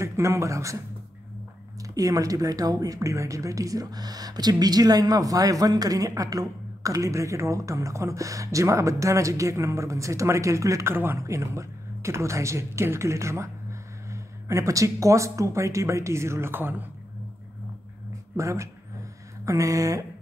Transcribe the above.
Number આવશે, A multiply tau divided by T zero. પછી બીજી લાઇનમાં વાય વન કરીને આટલો કરલી બ્રેકેટવાળો ટર્મ લખવાનો, જેમાં આ બધાના જગ્યાએ એક નંબર બનશે. તમારે કેલ્ક્યુલેટ કરવાનો એ નંબર કેટલો થાય છે કેલ્ક્યુલેટરમાં. અને પછી cos two pi t by T zero લખવાનું, બરાબર? અને